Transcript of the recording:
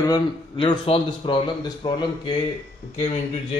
Everyone, let's solve this problem. This problem came into